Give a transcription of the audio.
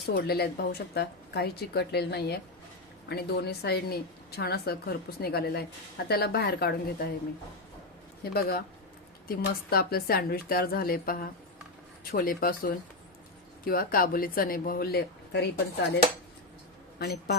सोडलेले आहेत, पाहू शकता, काही चिकटलेलं नाहीये आणि दोन्ही साईडनी छान असं खरपूस निघालेलं आहे. आता त्याला बाहेर काढून घेत आहे मी. हे बघा, ती मस्त आपलं सँडविच तयार झाले पहा. छोलेपासून किंवा काबुली चणे बोलले तरी पण चालेल. आणि पहा.